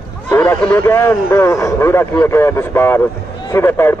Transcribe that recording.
पूरा के लिए गेंद, पूरा की गेंद इस बार सीधे पैड।